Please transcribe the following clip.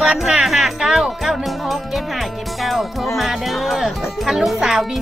559 916 7579 โทรมาเด้อ คันลูกสาวมี